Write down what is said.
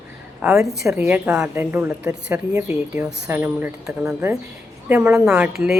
ആ ഒരു ചെറിയ ഗാർഡന്റെ ഉള്ളത്തെ ഒരു ചെറിയ വീഡിയോസാണ് നമ്മൾ എടുത്തുക്കുന്നത്. ഇത് നമ്മളെ നാട്ടിൽ.